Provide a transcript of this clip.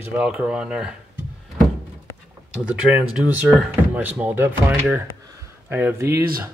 Velcro on there with the transducer, my small depth finder. I have these.